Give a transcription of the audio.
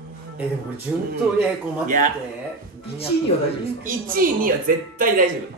でもこれ順当にこう待って。 1位には大丈夫ですか？ 1位には絶対大丈夫。